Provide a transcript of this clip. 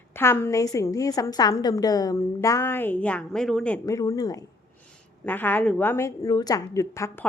ทำในสิ่งที่ซ้ำๆเดิมๆได้อย่างไม่รู้เหน็ดไม่รู้เหนื่อย นะคะ หรือว่าไม่รู้จักหยุดพักผ่อน